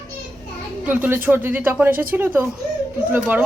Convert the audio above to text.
তুলতুলে ছোট দিদি তখন এসেছিলো, তো তুলতুলে বড়।